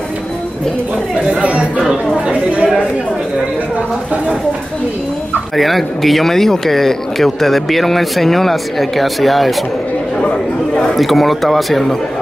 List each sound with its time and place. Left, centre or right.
1.4 s speech: right
2.2 s a sound: right
5.6 s speech: centre
11.0 s speech: centre